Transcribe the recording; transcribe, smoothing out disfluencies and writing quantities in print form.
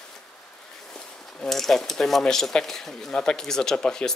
Tak, tutaj mamy jeszcze tak, na takich zaczepach jest.